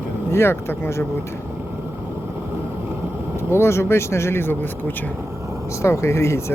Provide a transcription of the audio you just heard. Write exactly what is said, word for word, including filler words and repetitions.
Як так може бути? Було ж обичне желізо блискуче. Став, хай гріється.